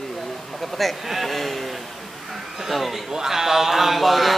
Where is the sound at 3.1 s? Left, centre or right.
Centre.